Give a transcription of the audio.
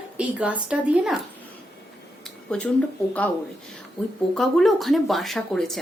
এই গাছটা দিয়ে না প্রচন্ড পোকা ওড়ে, ওই পোকাগুলো ওখানে বাসা করেছে।